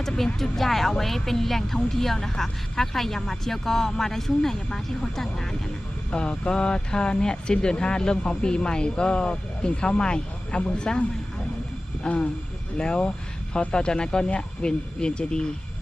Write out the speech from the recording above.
จะเป็นจุดใหญ่เอาไว้เป็นแหล่งท่องเที่ยวนะคะ ถ้าใครอยากมาเที่ยวก็มาได้ช่วงไหนอะป้าที่เขาจัดงานกันนะ ก็ถ้าเนี่ยสิ้นเดือน5เริ่มของปีใหม่ก็กินข้าวใหม่อาบุญสร้าง แล้วพอต่อจากนั้นก็เนี่ยเวียนเจดีย์